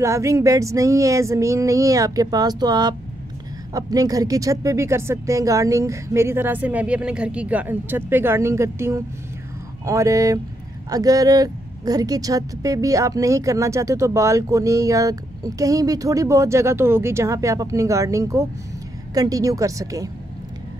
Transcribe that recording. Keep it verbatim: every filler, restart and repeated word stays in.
Flowering beds नहीं है, ज़मीन नहीं है आपके पास, तो आप अपने घर की छत पे भी कर सकते हैं गार्डनिंग। मेरी तरह से मैं भी अपने घर की छत पे गार्डनिंग करती हूँ। और अगर घर की छत पे भी आप नहीं करना चाहते तो बालकोनी या कहीं भी थोड़ी बहुत जगह तो होगी जहाँ पे आप अपनी गार्डनिंग को कंटिन्यू कर सकें।